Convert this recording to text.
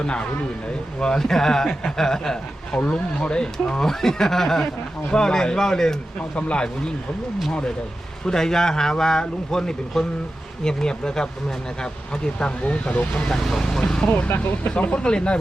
หน้าคนอื่นเลย ว่าแล้ว เขาลุ่มเขาได้ อ๋อ ว่าเล่นว่าเล่น เขาทำลายผู้หญิงเขาลุ่มเขาได้ ผู้ใดอย่าหาว่าลุงพลนี่เป็นคนเงียบๆนะครับประมาณนะครับเขาจะตั้งวงตลกน้ำกันสองคน โอ้ตั้ง สองคนก็เล่นได้